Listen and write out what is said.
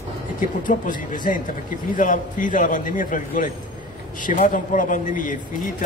E che purtroppo si ripresenta, perché finita la pandemia, fra virgolette, scemata un po' la pandemia e finita.